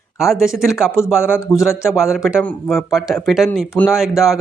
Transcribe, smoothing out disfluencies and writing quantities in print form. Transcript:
आज देशातील कापूस बाजारात गुजरातच्या बाजारपेठांनी पुन्हा एकदा.